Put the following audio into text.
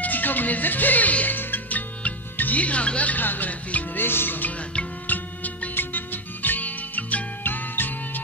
Kikamuheza kiriya y'intango y'akangaratete benshi bahorana.